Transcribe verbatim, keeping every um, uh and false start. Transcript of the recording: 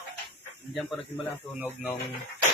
Nandiyan po nagsimula ang sunog nung.